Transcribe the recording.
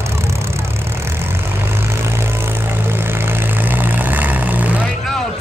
Right now,